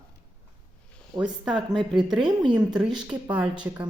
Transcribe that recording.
Ось так ми притримуємо трішки пальчиками.